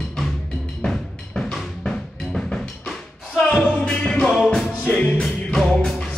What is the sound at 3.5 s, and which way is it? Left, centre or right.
Music, centre.